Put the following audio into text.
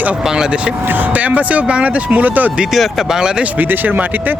Of বাংলাদেশে। তো embassy of Bangladesh মূলত দ্বিতীয় একটা বাংলাদেশ বিদেশের মাটিতে।